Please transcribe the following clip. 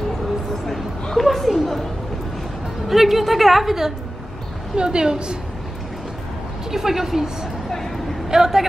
Como assim? A Arlequina tá grávida. Meu Deus. O que que foi que eu fiz? Ela tá